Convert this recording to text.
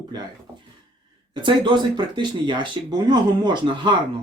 Купляю. Цей досить практичний ящик, бо в нього можна гарно.